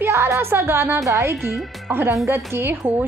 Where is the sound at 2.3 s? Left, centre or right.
Right.